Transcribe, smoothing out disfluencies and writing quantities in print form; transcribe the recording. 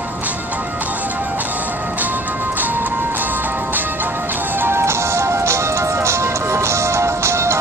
Stop it.